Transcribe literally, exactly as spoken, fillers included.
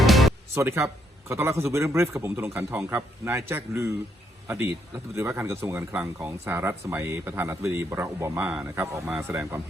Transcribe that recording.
สวัสดีครับ ขอต้อนรับเข้าสู่ William Brief กับผมธนงขันทองครับ นายแจ็คลู อดีตรัฐมนตรีว่าการกระทรวงการคลังของสหรัฐสมัยประธานาธิบดีบารักโอบามานะครับออกมาแสดงความ